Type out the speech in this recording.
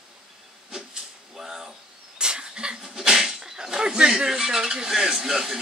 Wow. I didn't know. There's nothing.